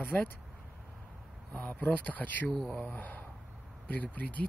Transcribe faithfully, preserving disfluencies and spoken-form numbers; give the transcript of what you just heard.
Сказать. Просто хочу предупредить.